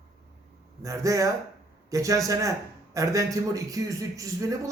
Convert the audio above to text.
Nerede ya? Geçen sene Erden Timur 200-300 bini.